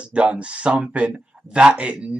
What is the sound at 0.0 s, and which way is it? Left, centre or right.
Speech, right.